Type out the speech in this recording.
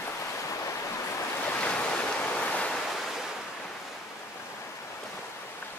(no speech)